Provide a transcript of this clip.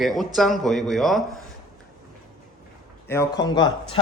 옷장 보이고요. 에어컨과.